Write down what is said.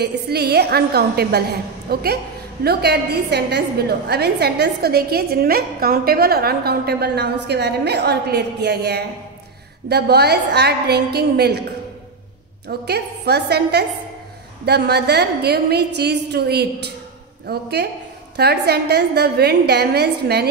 इसलिए ये अनकाउंटेबल है। Okay, look at this sentence below. अब इन सेंटेंस को देखिए जिनमें काउंटेबल और अनकाउंटेबल नाउन्स के बारे में और क्लियर किया गया है। The boys are drinking milk. Okay, first sentence. The mother give me cheese to eat. Okay, third sentence, the wind damaged many.